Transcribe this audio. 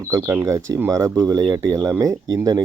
பொருட்கள் கண்காட்சி, மரபு விளையாட்டு எல்லாமே இந்த.